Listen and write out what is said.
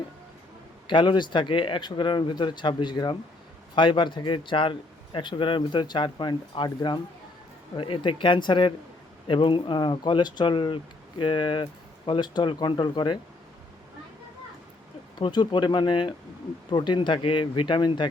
Calories থাকে 100 গ্রামের ভিতরে 26 গ্রাম, ফাইবার থাকে 100 গ্রামের ভিতরে 4.8 গ্রাম। এতে ক্যান্সারের এবং কোলেস্ট্রল কন্ট্রোল করে। প্রচুর পরিমাণে প্রোটিন থাকে, ভিটামিন থাকে।